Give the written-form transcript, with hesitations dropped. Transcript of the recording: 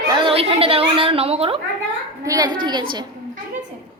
দাঁড়াও, ওইখানটা দাঁড়াও, ওখানটা নমো করো। ঠিক আছে, ঠিক আছে। ঠিক আছে।